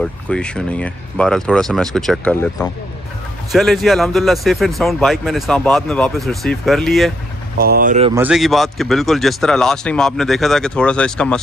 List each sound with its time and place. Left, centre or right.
0.0 s speech: centre
7.5 s speech: right
8.1 s speech: centre